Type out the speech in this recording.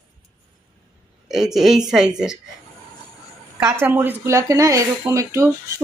এই যে এই সাইজের কাঁচামরিচগুলাকে না এরকম একটু।